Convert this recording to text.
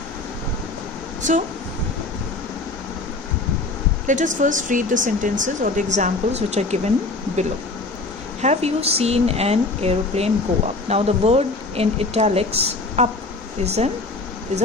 So let us first read the sentences or the examples which are given below. Have you seen an aeroplane go up? Now the word in italics, up, is a